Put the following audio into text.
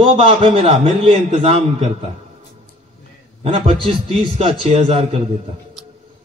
वो बाप है मेरा, मेरे लिए इंतजाम करता है ना। 25-30 का 6000 कर देता।